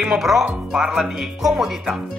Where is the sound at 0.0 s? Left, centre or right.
Centre.